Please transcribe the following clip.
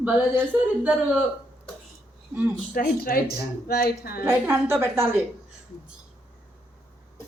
భలే చేశారు ఇద్దరు. Right, right, right. Right హ్యాండ్తో పెట్టాలి.